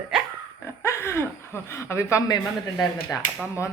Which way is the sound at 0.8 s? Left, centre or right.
Left.